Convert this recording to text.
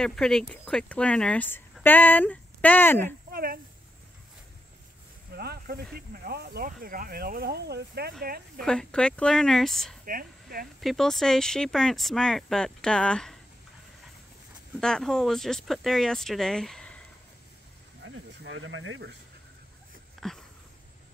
They're pretty quick learners. Ben! Ben! Ben, come on, Ben. We're not going to keep me. Oh, look, they got me over the hole is. Ben, Ben, Ben. Quick learners. Ben, Ben. People say sheep aren't smart, but that hole was just put there yesterday. I think they're smarter than my neighbors.